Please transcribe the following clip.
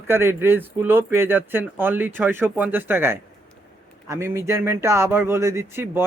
এই ড্রেসগুলো পেয়ে যাচ্ছেন অনলি 650 টাকায়। আমি মেজারমেন্টটা আবার বলে দিচ্ছি।